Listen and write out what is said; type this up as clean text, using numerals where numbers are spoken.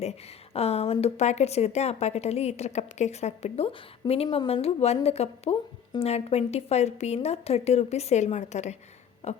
ಒಂದು ಪ್ಯಾಕೆಟ್ ಸಿಗುತ್ತೆ. ಆ ಪ್ಯಾಕೆಟಲ್ಲಿ ಈ ಥರ ಕಪ್ ಕೇಕ್ಸ್ ಹಾಕ್ಬಿಟ್ಟು ಮಿನಿಮಮ್ ಅಂದರೂ ಒಂದು ಕಪ್ಪು 25 ರುಪಿಯಿಂದ 30 ರುಪೀಸ್ ಸೇಲ್ ಮಾಡ್ತಾರೆ.